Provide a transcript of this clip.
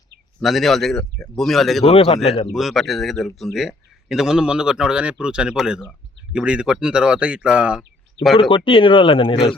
నందిని వాళ్ళ దగ్గర, భూమి వాళ్ళ దగ్గర దొరుకుతుంది. భూమి ఫర్టిలైజర్. భూమి ఫర్టిలైజర్ దగ్గర దొరుకుతుంది. ఇంతకుముందు మందు కొట్టినాడు కానీ పురుగు చనిపోలేదు. ఇప్పుడు ఇది కొట్టిన తర్వాత ఇట్లా. ఇప్పుడు కొట్టి ఎన్ని రోజులు అయిందండి ఈరోజు?